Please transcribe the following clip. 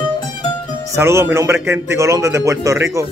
Saludos, mi nombre es Kenty Colón desde Puerto Rico.